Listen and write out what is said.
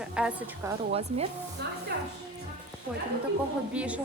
Есочка розмір. Потім такого більшого.